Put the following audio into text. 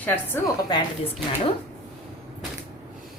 Shirts, ఒక pant తీసుకున్నాడు.